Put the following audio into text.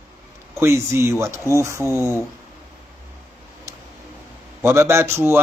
Kwezi watukufu, wababatru wa